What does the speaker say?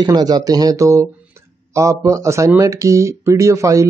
देखना चाहते हैं तो आप असाइनमेंट की PDF file.